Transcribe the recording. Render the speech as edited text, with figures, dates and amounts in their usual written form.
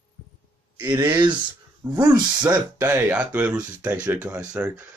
It is Rusev Day. I have to wear Rusev Day shirt, guys. So.